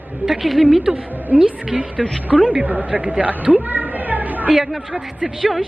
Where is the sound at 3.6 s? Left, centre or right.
Right.